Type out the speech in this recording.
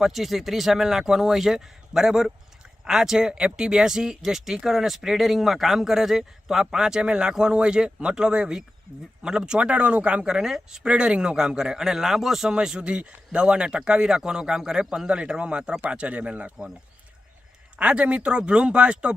25થી 30 ml નાખવાનું હોય છે, બરાબર. આ છે FT 82, જે સ્ટીકર અને સ્પ્રેડરિંગમાં કામ કરે છે, તો આ 5 ml નાખવાનું હોય છે. મતલબ એ મતલબ ચોંટાડવાનું કામ કરે ને સ્પ્રેડરિંગનું કામ કરે અને લાંબો સમય સુધી દવાને ટકાવી રાખવાનું કામ કરે. 15 લીટરમાં માત્ર 5 જ ml નાખવાનું. આ છે મિત્રો બ્લૂમ ફાસ્ટ, તો.